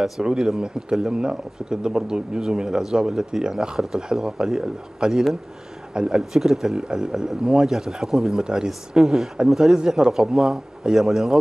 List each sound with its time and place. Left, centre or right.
0.2 s speech: centre